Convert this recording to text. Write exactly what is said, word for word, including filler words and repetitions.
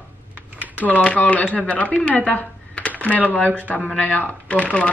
Tuolla alkaa olla jo sen verran pimeätä. Meillä on vain yksi tämmönen ja kohta.